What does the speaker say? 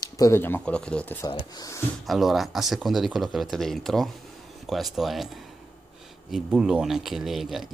Poi vediamo quello che dovete fare. Allora, a seconda di quello che avete dentro, questo è il bullone che lega